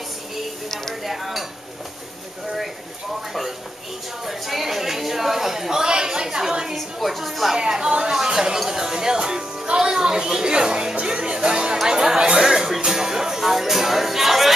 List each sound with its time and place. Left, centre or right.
1.0 s dishes: centre
4.3 s a woman's voice: centre
6.7 s speech: centre
7.5 s speech: right
11.1 s music: right
11.3 s music: right